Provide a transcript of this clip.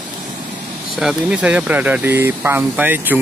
Saat ini saya berada di Pantai.